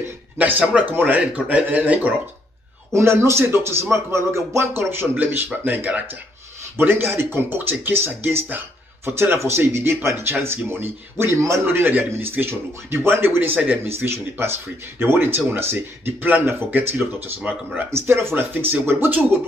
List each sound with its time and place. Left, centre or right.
0.4 s speech: right
2.9 s speech: right
5.1 s speech: right
6.8 s speech: right
8.5 s a sound: right
9.1 s speech: right
11.6 s speech: right
13.8 s speech: right
17.9 s speech: right